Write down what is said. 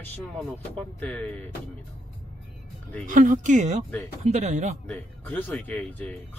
80만 원 후반대입니다. 근데 이게 한 학기예요? 네. 한 달이 아니라? 네. 그래서 이게 이제.